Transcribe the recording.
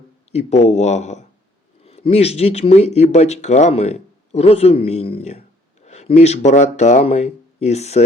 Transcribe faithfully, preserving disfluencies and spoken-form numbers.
і повага, між дітьми і батьками розуміння, між братами і сестрами.